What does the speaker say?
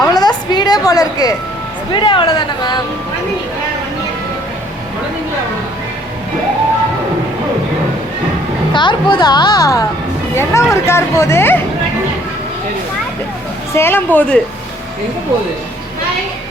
அவ்வளோதான் ஸ்பீடே போல இருக்கு. ஸ்பீடே அவ்வளோதானே மேம்? கார் போதா? என்ன ஒரு கார் போகுது? சேலம் போகுது. எங்க போகுது?